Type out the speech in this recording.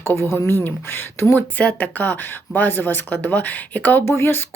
Мінімуму. Тому це така базова складова, яка обов'язково.